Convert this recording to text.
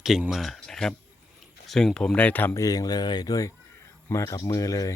กิ่งมานะครับ ซึ่งผมได้ทำเองเลยด้วย มากับมือเลย